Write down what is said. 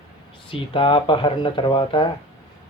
సీతాపహరణ తర్వాత.